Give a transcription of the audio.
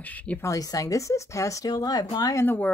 You're probably saying, this is Pastel Live. Why in the world?